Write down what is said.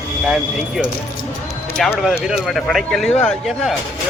Time થઈ ગયો છે, એટલે આપણે બધા વિરલ માટે ફટાકિયા લેવા ગયા હતા.